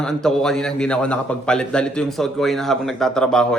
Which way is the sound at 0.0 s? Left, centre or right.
Centre.